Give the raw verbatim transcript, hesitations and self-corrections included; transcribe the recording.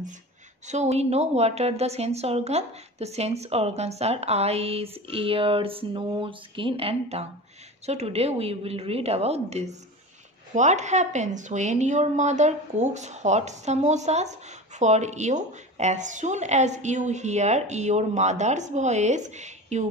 So we know what are the sense organs. The sense organs are eyes, ears, nose, skin and tongue. So today we will read about this. What happens when your mother cooks hot samosas for you? As soon as you hear your mother's voice, you